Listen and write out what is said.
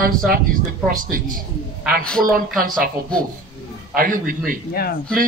Cancer is the prostate and colon cancer for both. Are you with me? Yeah. Please.